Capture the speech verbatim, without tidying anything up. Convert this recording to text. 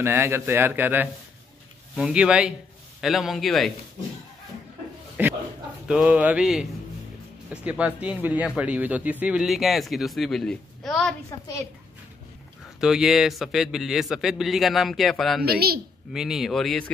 नया घर तैयार कर रहा है। मुंगी भाई, हेलो मुंगी भाई। तो अभी इसके पास तीन बिल्लियाँ पड़ी हुई, तो तीसरी बिल्ली क्या है इसकी? दूसरी बिल्ली और सफेद। तो ये सफ़ेद बिल्ली है। सफ़ेद बिल्ली का नाम क्या है फरहान भाई? मिनी। मिनी। और ये इसके।